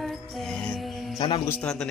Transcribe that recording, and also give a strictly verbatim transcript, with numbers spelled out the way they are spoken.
Ayan. Sana magustuhan to.